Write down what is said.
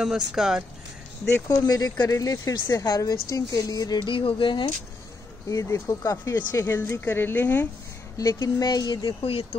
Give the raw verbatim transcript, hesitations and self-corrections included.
नमस्कार। देखो मेरे करेले फिर से हार्वेस्टिंग के लिए रेडी हो गए हैं। ये देखो काफ़ी अच्छे हेल्दी करेले हैं, लेकिन मैं ये देखो ये।